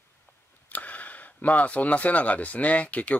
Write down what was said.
まあそんなセナがですね、結局